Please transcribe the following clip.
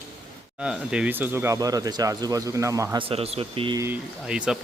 देवीचा जो गाभारा त्याच्या आजूबाजूक ना महासरस्वती आईचा.